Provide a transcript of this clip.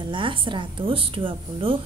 Adalah 120.